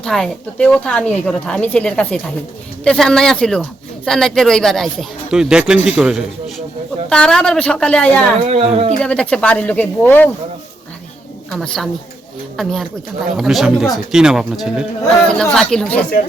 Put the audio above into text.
থায় তো তেও থা, আমি ওই করে থাই, আমি ছেলের কাছে থাকি। তে চেন্নাই আসিল, চেন্নাইতে রবিবার আইছে। তো দেখলেন কি করে? তারা আবার সকালে আয়া কিভাবে দেখছে বাড়ির লোকে বউ, আরে আমার স্বামী, আমি আর কইতাম পারি না। আপনার স্বামী দেখছে। কি নাম আপনার ছেলের? আমার নাম শাকিল হোসেন।